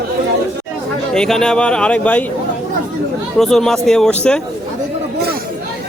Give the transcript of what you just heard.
এখানে আবার আরেক ভাই প্রচুর মাছ নিয়ে বসছে।